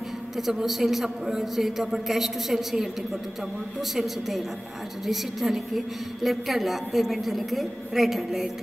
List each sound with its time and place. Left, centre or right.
0.4 s a woman's voice: centre
3.9 s a woman's voice: centre